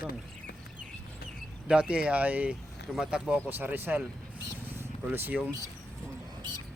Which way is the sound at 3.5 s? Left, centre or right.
Right.